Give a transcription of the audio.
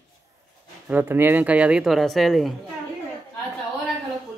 Lo tenía bien calladito, Araceli. Hasta ahora que lo